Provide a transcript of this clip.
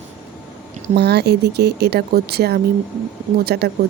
মা এদিকে এটা করছে, আমি মোচাটা করছি।